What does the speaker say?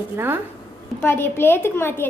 இப்போ அதை பிளேட்டுக்கு மாற்றி.